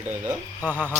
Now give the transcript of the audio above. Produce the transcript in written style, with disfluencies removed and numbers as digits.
ಇದು. ಹಾಂ ಹಾಂ.